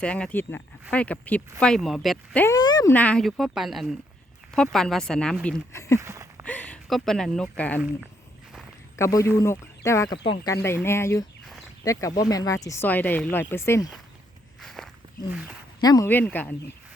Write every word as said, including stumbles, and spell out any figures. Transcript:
แสงอาทิตย์น่ะ ไฟกับพริบไฟหมอแบตเต็มนาอยู่พ่อปานอัน พ่อปานว่าสนามบิน ก็ปานนันนกกะอัน กะบ่อยู่นก แต่ว่าก็ป้องกันได้แน่อยู่ แต่กะบ่แม่นว่าสิซอยได้ร้อยเปอร์เซ็นต์ อืมยามมื้อเว้นกะอัน